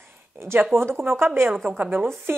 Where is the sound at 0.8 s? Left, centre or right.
Right.